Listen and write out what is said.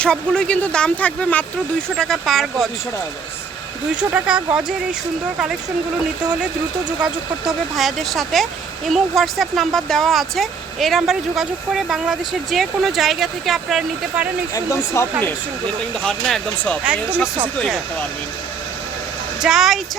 সবগুলোই কিন্তু দাম থাকবে মাত্র 200 টাকা পার গজ। 200 টাকা গজ। 200 টাকা গজের এই সুন্দর কালেকশনগুলো নিতে হলে দ্রুত যোগাযোগ করতে হবে ভাইয়াদের সাথে। Imo WhatsApp number দেওয়া আছে, এই নাম্বারে যোগাযোগ করে বাংলাদেশের যে কোনো জায়গা থেকে আপনারা নিতে পারেন এই সুন্দর সুন্দর একদম সফট নেট, কালেকশনগুলো। এটা কিন্তু হার্ড না, একদম সফট। সব কিছু একদমই soft, হ্যাঁ। তৈরি করতে পারবেন। যা ইচ্ছা।